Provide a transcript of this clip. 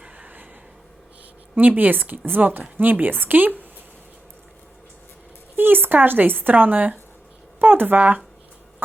Niebieski, złoty, niebieski. I z każdej strony po dwa.